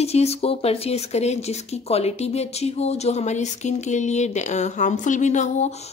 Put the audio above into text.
चीज़ को परचेज़ करें जिसकी क्वालिटी भी अच्छी हो, जो हमारी स्किन के लिए हार्मफुल भी ना हो।